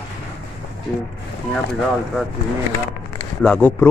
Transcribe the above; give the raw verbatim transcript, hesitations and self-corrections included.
Sì, mi apri l'altra cerniera? La GoPro.